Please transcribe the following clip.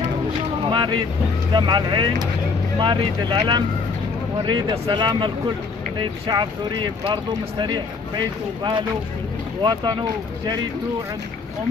ما نريد دمع العين، ما نريد الألم، ونريد السلام الكل. نريد شعب سوري برضو مستريح بيته وباله وطنه جريته عند.